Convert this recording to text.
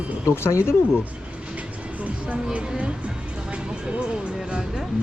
97 mi bu? 97 o oluyor herhalde.